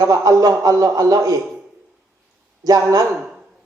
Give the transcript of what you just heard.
ว่าอัลลอฮ์อัลลอฮ์อัลลอฮ์อีก อย่างนั้น